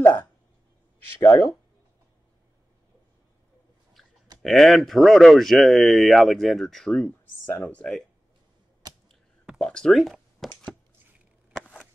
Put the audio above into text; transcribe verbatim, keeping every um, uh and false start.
Chicago. And Protege, Alexander True, San Jose. Box three.